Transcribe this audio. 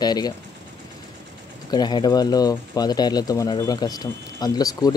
టైర్గా. ఇక్కడ హైదరాబాద్లో పాత టైర్లతో మనం నడవడం కష్టం. అందులో స్కూటీ.